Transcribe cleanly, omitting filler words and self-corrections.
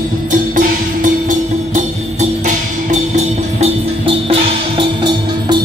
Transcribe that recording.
(no speech)